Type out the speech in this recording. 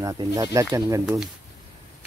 Natin lahat-lahat yan hanggang doon.